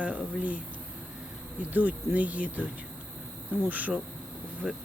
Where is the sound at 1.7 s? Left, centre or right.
Right.